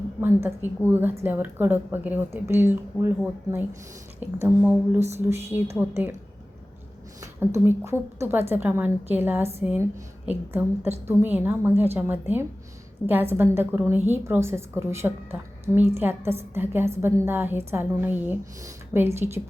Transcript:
म्हणतात की गूळ घातल्यावर कडक वगैरे होते, बिलकुल होत नाही, एकदम मऊ लुसलुशीत होते. आणि तुम्ही खूप तुपाचं प्रमाण केलं असेल एकदम, तर तुम्ही आहे ना मग ह्याच्यामध्ये गॅस बंद करूनही प्रोसेस करू शकता. मी इथे आत्ता सध्या गॅस बंद आहे, चालू नाही आहे. वेलचीची.